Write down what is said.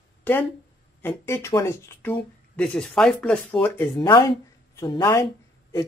10, and H1 is 2. This is 5 plus 4 is 9. So 9.